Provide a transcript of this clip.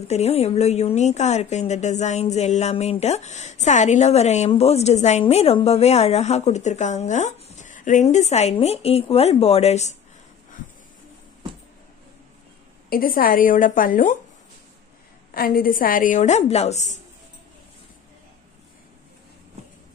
தெரியும் எவ்வளோ யூனிக்காக இருக்குது இந்த டிசைன்ஸ் எல்லாமேன்ட்டு. சாரியில் வர எம்போஸ் டிசைனுமே ரொம்பவே அழகாக கொடுத்துருக்காங்க. ரெண்டு சைடுமே ஈக்குவல் பார்டர்ஸ். இது சாரியோட பல்லு அண்ட் இது சாரியோட பிளவுஸ்.